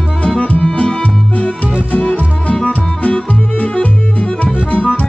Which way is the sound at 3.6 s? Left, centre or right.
Left.